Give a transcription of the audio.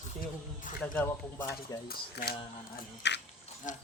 Ito yung pinagawa kong bahay guys na ano.